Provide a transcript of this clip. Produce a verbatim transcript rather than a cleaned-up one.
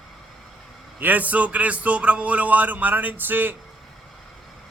యేసు క్రీస్తు ప్రభువుల వారు మరణించి.